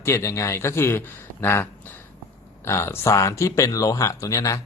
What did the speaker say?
เกตยังไงก็คือนะ สารที่เป็นโลหะตัวนี้นะ